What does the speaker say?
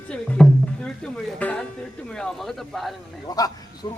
திருட்டு மொழியை திருட்டு மொழி அவன் முகத்தை பாருங்களேன்.